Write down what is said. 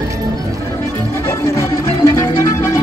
(no speech)